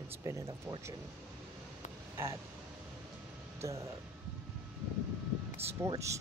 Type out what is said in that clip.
Spending a fortune at the sports.